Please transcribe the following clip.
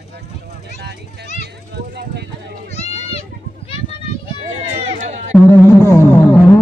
और अगली बॉल।